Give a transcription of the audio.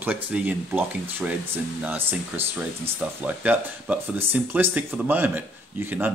Complexity in blocking threads and synchronous threads and stuff like that. But for the simplistic, for the moment, you can